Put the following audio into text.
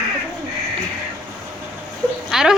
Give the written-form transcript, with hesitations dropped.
આરોહી.